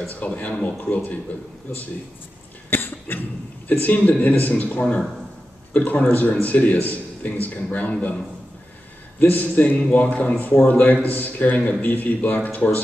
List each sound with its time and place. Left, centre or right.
0.3 s a man's voice: left
9.2 s a man's voice: left